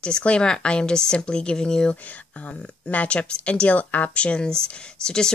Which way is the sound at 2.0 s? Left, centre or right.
Left.